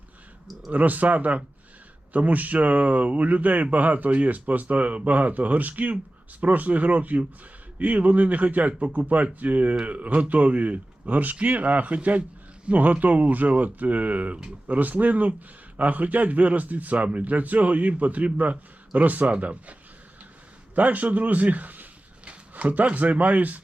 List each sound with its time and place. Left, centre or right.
0.7 s speech: right
20.7 s speech: right
22.2 s speech: right